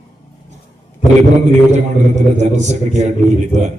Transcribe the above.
തളിപ്പറമ്പ് നിയോജക മണ്ഡലത്തിലെ general secretary ആയിട്ടുള്ള ഒരു വിദ്വാൻ.